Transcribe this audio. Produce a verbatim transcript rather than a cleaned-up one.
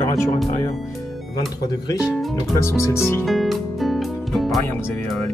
Température intérieure vingt-trois degrés. Donc là sur celle-ci, donc pareil, hein, vous avez euh, les